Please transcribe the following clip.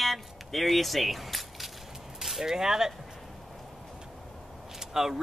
And there you see. There you have it. A